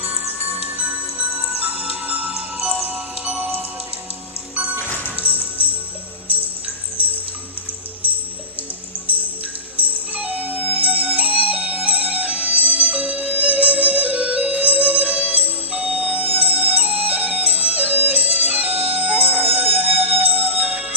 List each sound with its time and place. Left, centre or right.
1.6 s music: right
4.8 s music: left
5.1 s music: right
9.8 s music: right